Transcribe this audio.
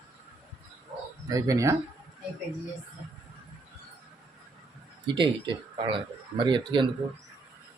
అయిపోయినాయా? అయిపోయింది, చేస్తా. ఇటే ఇటే కాళ్ళ మరి ఎత్తుకెందుకు?